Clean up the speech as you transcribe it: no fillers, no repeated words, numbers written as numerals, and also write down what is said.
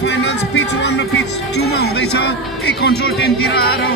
Finals pitch 1 र pitch 2 मा हुँदैछ। यही कन्ट्रोल टेन्टतिर आएर।